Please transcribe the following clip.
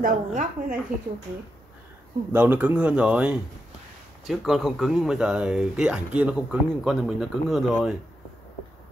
Đầu góc cái này thì chụp gì? Đầu nó cứng hơn rồi. Trước con không cứng nhưng bây giờ cái ảnh kia nó không cứng nhưng con nhà mình nó cứng hơn rồi.